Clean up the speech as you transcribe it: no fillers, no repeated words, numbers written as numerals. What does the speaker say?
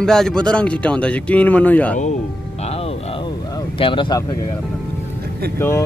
आज बहुत रंग चिट्टा होता, यकीन मनो यार। आओ आओ आओ, कैमरा साफ रखेगा अपना। तो।